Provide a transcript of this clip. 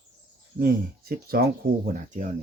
มี12คู่พุ่นน่ะเที่ยวนี้